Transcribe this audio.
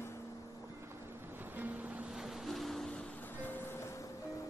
(no speech)